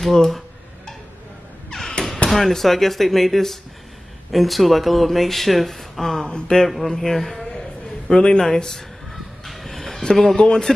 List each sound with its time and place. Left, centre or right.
0.0 s speech: centre
1.9 s a sound: centre
2.2 s speech: centre
6.2 s speech: left
6.9 s a man's voice: centre
9.1 s a sound: centre
10.3 s a man's voice: centre